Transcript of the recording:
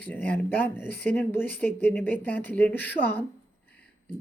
Yani ben senin bu isteklerini, beklentilerini şu an.